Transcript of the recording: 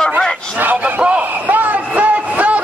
The rich, not the poor. 5, 6, 7.